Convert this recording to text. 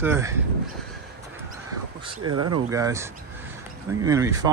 So we'll see how that all goes. I think I'm going to be fine.